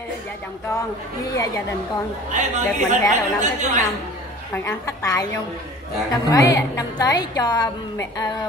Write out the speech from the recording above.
Vợ chồng con với gia đình con được mạnh khỏe đầu năm tới cuối năm, bằng ăn phát tài nhung. Năm mới năm tới cho mẹ.